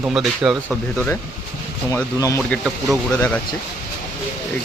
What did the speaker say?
তোমরা দেখতে পাবে সব ভেতরে। তোমাদের 2 নম্বর গেটটা পুরো ঘুরে দেখাচ্ছি। এই।